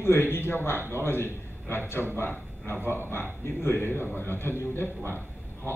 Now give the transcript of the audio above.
Người đi theo bạn đó là gì? Là chồng bạn, là vợ bạn, những người đấy là gọi là thân yêu nhất của bạn. Họ.